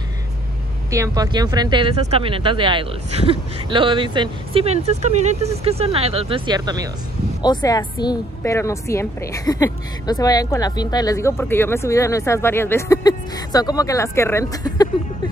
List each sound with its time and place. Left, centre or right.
0.9 s speech: centre
7.4 s a woman's voice: centre